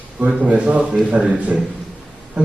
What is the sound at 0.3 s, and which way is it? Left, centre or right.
A man's voice, right.